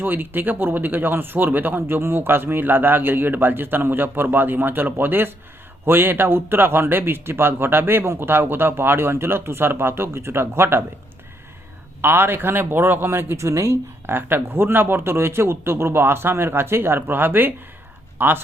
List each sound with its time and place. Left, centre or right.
0.0 s speech: right
12.0 s speech: right